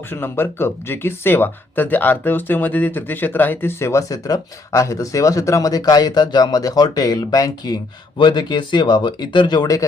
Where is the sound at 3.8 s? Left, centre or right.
Left.